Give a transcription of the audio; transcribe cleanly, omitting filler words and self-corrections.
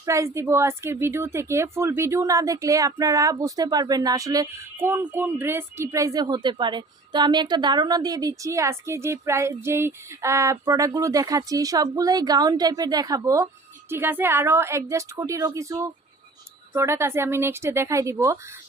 Price দিব আজকের video থেকে। ফুল ভিডিও না দেখলে আপনারা বুঝতে পারবেন না আসলে কোন কোন ড্রেস কি প্রাইসে হতে পারে। তো আমি একটা ধারণা দিয়ে দিচ্ছি, আজকে যেই প্রোডাক্টগুলো দেখাচ্ছি সবগুলোই গাউন টাইপের দেখাবো, ঠিক আছে? আরও অ্যাডজাস্ট কোটিরও কিছু প্রোডাক্ট আছে, আমি নেক্সটে দেখাই দিব।